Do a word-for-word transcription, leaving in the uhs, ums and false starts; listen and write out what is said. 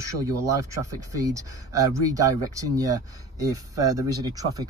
Show you a live traffic feed, uh, redirecting you if uh, there is any traffic.